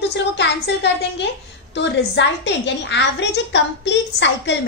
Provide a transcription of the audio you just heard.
दूसरे को कैंसिल कर देंगे, तो रिजल्टेंट यानी average complete cycle में।